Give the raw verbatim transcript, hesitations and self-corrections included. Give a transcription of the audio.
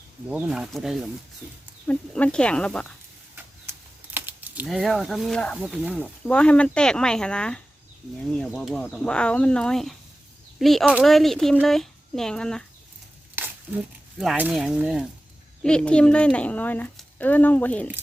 บ่มันหาบ่ได้หรอกมันสิ มันมันแข็งแล้วบ่ ได้แล้วทำนี้ละบ่เป็นหยังหรอก บ่ให้มันแตกใหม่ค่ะนะ แหนงเนี่ยบ่บ่ต้อง บ่เอามันน้อยลีออกเลยลีทีมเลยแหนงนั่นนะ หลายแหนงเนี่ย ลีทีมเลยแหนงน้อยนะเออน้องบ่เห็น